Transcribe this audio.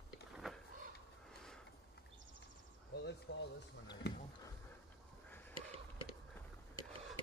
Well, let's follow this one right now.